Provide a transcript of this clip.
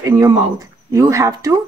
In your mouth. You have to.